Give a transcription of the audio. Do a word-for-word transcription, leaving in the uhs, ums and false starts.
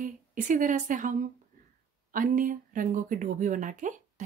इसी तरह से हम अन्य रंगों के डो भी बना के।